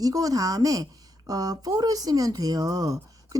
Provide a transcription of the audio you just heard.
이거 다음에 for를 쓰면 돼요.